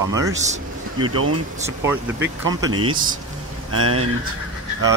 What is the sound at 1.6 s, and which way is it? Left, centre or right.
Speech, centre.